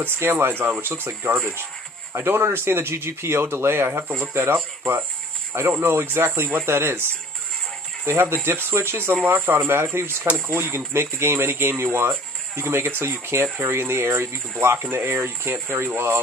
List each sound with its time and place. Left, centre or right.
0.0 s speech: right
2.1 s speech: right
5.7 s speech: right